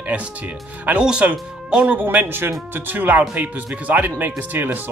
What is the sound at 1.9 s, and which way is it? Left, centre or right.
Speech, right.